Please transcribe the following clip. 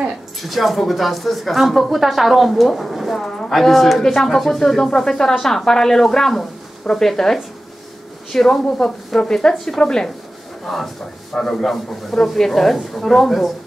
Și ce am făcut astăzi? Am făcut așa rombul. Da. Deci am făcut, domn profesor, așa, paralelogramul proprietăți și rombul proprietăți și probleme. Asta e, paralelogramul proprietăți. Proprietăți, rombul.